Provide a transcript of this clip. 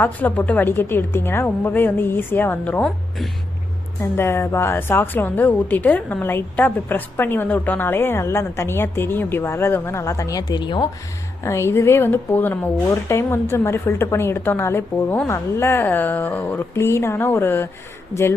சாக்ஸில் போட்டு வடிகட்டி எடுத்திங்கன்னா ரொம்பவே வந்து ஈஸியாக வந்துடும். அந்த சாக்ஸில் வந்து ஊற்றிட்டு நம்ம லைட்டாக அப்படி ப்ரெஸ் பண்ணி வந்து விட்டோம்னாலே நல்லா அந்த தனியாக தெரியும். இப்படி வர்றது வந்து நல்லா தனியாக தெரியும். இதுவே வந்து போதும். நம்ம ஒரு டைம் வந்து இந்த மாதிரி ஃபில்டர் பண்ணி எடுத்தோம்னாலே போதும். நல்ல ஒரு க்ளீனான ஒரு ஜெல்.